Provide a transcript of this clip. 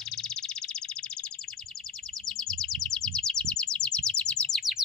(no speech)